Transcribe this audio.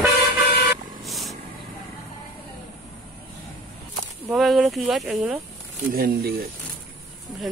বাবা এগুলো কি গাছ? এগুলো ভেন্ডি গাছ।